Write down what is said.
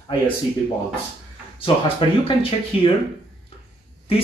IRCB bulbs. So as per you can check here, this